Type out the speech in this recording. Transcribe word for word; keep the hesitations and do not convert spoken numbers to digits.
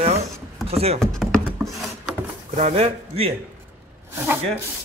터세요. 그 다음에 위에 안쪽에.